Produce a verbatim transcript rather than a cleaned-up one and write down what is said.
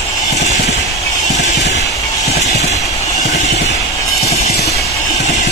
(no speech)